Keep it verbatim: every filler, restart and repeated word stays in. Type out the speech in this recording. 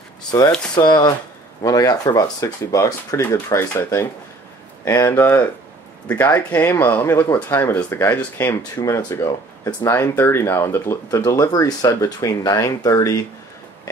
So that's uh, what I got for about sixty bucks. Pretty good price, I think. And uh, the guy came, uh, let me look at what time it is. The guy just came two minutes ago. It's nine thirty now, and the, the delivery said between nine thirty.